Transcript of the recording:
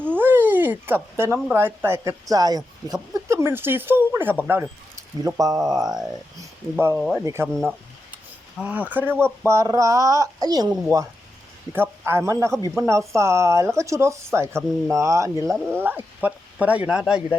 ยจับแต่น้ำลายแตกกระจายนี่ครับวิตามินซีสูงเลยครับบักนาวเนี่ยบีบลงไป บอยนี่ครับเนาะ เขาเรียกว่าปลาร้าไอ้ยังวัว นี่ครับอายมันนะครับบีบมะนาวใส่แล้วก็ชูรสใส่คำนะนี่ละละพอได้อยู่นะได้อยู่ได้